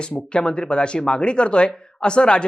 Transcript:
मुख्यमंत्री पदाची मागणी करतोय असं.